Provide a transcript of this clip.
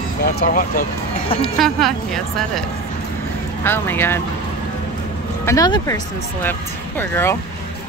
That's our hot tub. Yes, that is. Oh my God. Another person slipped. Poor girl.